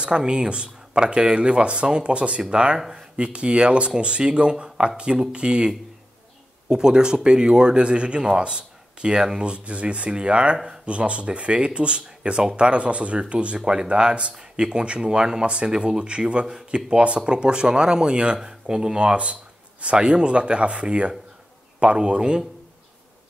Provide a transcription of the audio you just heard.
Caminhos para que a elevação possa se dar e que elas consigam aquilo que o poder superior deseja de nós, que é nos desvencilhar dos nossos defeitos, exaltar as nossas virtudes e qualidades e continuar numa senda evolutiva que possa proporcionar amanhã, quando nós sairmos da Terra Fria para o Orum,